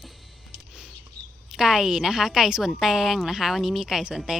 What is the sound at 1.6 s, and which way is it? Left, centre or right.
A woman's voice, centre.